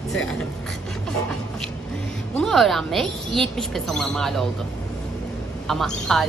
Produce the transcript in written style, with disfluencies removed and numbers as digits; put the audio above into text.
Bunu öğrenmek 70 pesoma mal oldu. Ama harika.